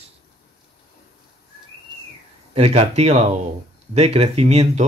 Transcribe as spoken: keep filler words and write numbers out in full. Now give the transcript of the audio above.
El cartílago de crecimiento.